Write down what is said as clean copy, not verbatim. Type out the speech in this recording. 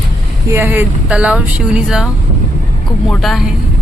हे आहे तलाव शिवनीचा, खूप मोठा आहे.